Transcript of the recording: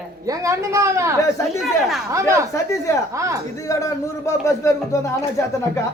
எங்க அண்ணன் தான் அவன். டேய் சதீஷ். ஆமா. டேய் சதீஷ். ஆ. இதுக்கடா 100 ரூபாய் பஸ் பேர் கொடுத்து வந்த அனா சாத்தனாக்கா.